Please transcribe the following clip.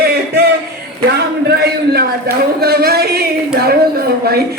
येते. लॉंग ड्राईव्हला जाऊ ग बाई, जाऊ ग बाई.